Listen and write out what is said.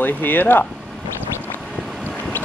Heat up.